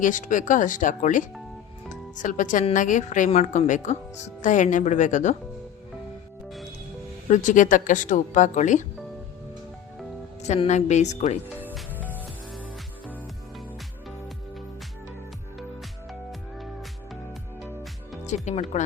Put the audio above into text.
ಎಷ್ಟು ಬೇಕೋ ಅಷ್ಟು ಹಾಕ್ಕೊಳ್ಳಿ. ಸ್ವಲ್ಪ ಚೆನ್ನಾಗಿ ಫ್ರೈ ಮಾಡ್ಕೊಬೇಕು. ಸುತ್ತ ಎಣ್ಣೆ ಬಿಡಬೇಕದು. ರುಚಿಗೆ ತಕ್ಕಷ್ಟು ಉಪ್ಪು ಹಾಕ್ಕೊಳ್ಳಿ. ಚೆನ್ನಾಗಿ ಬೇಯಿಸ್ಕೊಳ್ಳಿ. ಚಟ್ನಿ ಮಾಡ್ಕೊಳ್ಳೋಣ.